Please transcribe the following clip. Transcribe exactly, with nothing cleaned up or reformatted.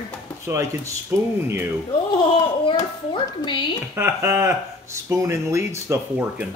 So I could spoon you. Oh, or fork me. Spooning leads to forking.